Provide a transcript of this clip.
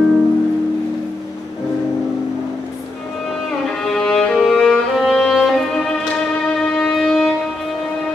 (no speech)